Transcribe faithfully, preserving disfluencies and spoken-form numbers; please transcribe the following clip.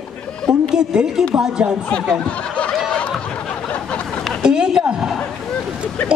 उनके दिल की बात जान सके। एक।